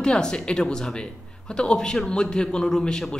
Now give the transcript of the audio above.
আছে এটা বোঝাবে। হয়তো অফিসের মধ্যে কোনো রুমে সে।